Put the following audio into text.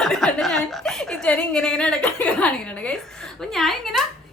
അതുകൊണ്ട് ഞാൻ ഇച്ചനെ ഇങ്ങനെ ഇങ്ങനെ ഇടയ്ക്ക് കാണിക്കുന്നുണ്ട് ഗൈസ്. അപ്പൊ ഞാൻ ഇങ്ങനെ.